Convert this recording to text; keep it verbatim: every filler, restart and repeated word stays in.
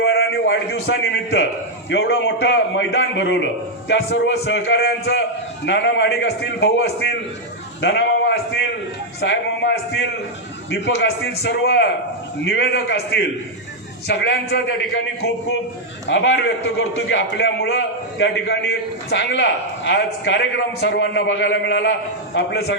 परिवाराने वाढदिवसानिमित्त एवढं मोठं मैदान भरवलं, त्या सर्व सहकाऱ्यांचं, नाना महाडिक असतील, भाऊ असतील, धनामामा असतील, साहेबमामा असतील, दीपक असतील, सर्व निवेदक असतील, सगळ्यांचं त्या ठिकाणी खूप खूप आभार व्यक्त करतो की आपल्यामुळं त्या ठिकाणी एक चांगला आज कार्यक्रम सर्वांना बघायला मिळाला. आपलं सगळ्या.